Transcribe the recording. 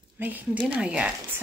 Making dinner yet.